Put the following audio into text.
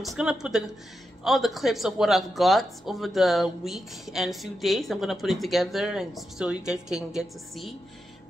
I'm just gonna put all the clips of what I've got over the week and few days. I'm gonna put it together and so you guys can get to see.